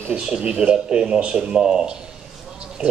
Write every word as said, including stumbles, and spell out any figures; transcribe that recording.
Celui de la paix non seulement.